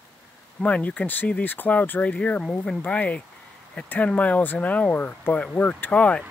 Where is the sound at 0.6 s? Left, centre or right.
Left.